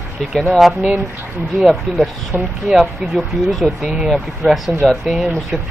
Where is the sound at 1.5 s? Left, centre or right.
Centre.